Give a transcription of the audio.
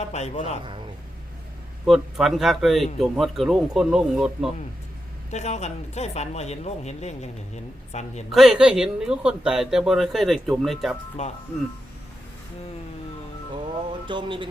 ไปบ่รอด สามหางนี่ โพดฝันคักเลย จมฮอดกระโลงคนลงรถเนาะ แต่เก่ากันเคยฝันบ่เห็นโลงเห็นเลงจังซี่ เห็น ฝันเห็น เคยเห็นอยู่คนตาย แต่บ่ได้เคยได้จมได้จับ บ่ โอ้ จมนี่เป็น